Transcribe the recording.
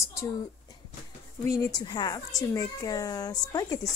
We need to have to make a spaghetti.